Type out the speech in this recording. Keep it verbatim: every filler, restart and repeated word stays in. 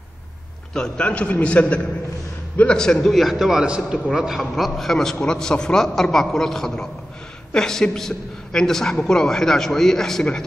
طيب تعال نشوف المثال ده كمان. بيقول لك صندوق يحتوي على ست كرات حمراء، خمس كرات صفراء، أربع كرات خضراء. احسب عند سحب كرة واحدة عشوائية احسب.